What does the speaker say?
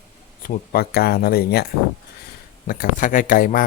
สมุทรปราการอะไรอย่างเงี้ย นะครับถ้าไกลๆมาก